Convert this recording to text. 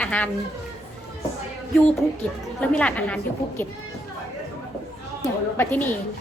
อาหาร อยู่ภูเก็ตแล้วมีร้านอาหารอยู่ภูเก็ต เนี่ยบัดที่นี่